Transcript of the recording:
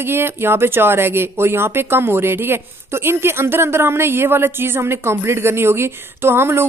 गए हैं, यहाँ पे 4 रह गए और यहाँ पे कम हो रहे हैं, ठीक है। तो इनके अंदर अंदर हमने ये वाला चीज हमने कंप्लीट करनी होगी। तो हम लोग।